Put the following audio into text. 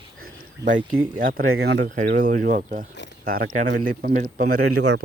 Bike യാത്രയൊക്കെ അങ്ങോട്ട് കഴിവതും ഒഴിവാക്കുക. കാറൊക്കെയാണെങ്കിൽ വലിയ ഇപ്പം വരെ വലിയ കുഴപ്പം.